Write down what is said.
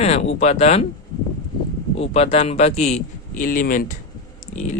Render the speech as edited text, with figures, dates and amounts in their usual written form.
হ্যাঁ, উপাদান, উপাদান বা কি এলিমেন্ট।